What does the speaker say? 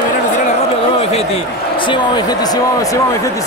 Verano, tirala rápido que va Vegetti. Se va Vegetti, se va Vegetti.